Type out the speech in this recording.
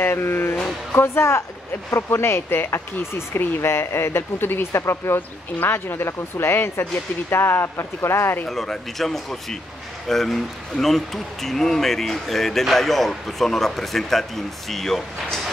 Cosa proponete a chi si iscrive dal punto di vista proprio, immagino, della consulenza, di attività particolari? Allora, diciamo così, non tutti i numeri della IOLP sono rappresentati in SIO.